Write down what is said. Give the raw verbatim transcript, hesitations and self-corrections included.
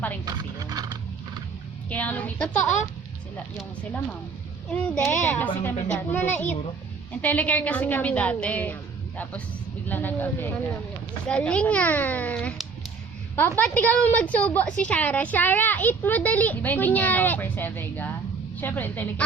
Pa rin kasi yun. Kaya nga lumipat Totoo? sila, yung sila ma'am. Hindi. Telecare kasi kami dati. Eat mo na eat. Intelicare kasi kami dati. Tapos bigla nag-Avega. Galing ah. Papa, tiga mo magsubo si Shara. Shara, eat mo dali. Di ba hindi niya Kunyari. in-offer si Avega? Siyempre, Intelicare.